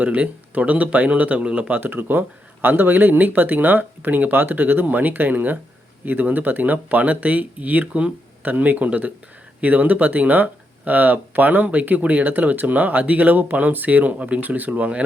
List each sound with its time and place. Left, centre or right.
0.0 s speech: right
1.7 s speech: right